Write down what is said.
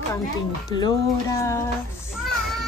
Cantimploras.